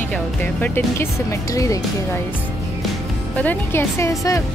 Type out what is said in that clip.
क्या होते हैं, बट इनकी सिमेट्री देखिए गाइस, पता नहीं कैसे ऐसा।